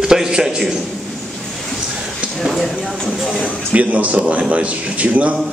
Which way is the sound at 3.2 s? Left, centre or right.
Left.